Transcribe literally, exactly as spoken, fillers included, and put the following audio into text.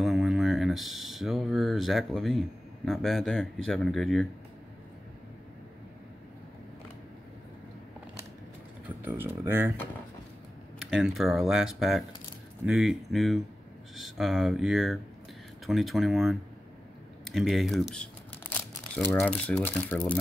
Windler and a silver Zach LaVine. Not bad there. He's having a good year. Put those over there. And for our last pack, new new uh, year twenty twenty-one N B A Hoops. So we're obviously looking for LaMelo.